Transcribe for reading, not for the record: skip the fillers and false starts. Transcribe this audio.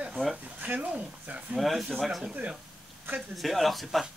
Ouais. C'est très long, c'est un film difficile à monter. Hein. Très très difficile. Alors c'est pas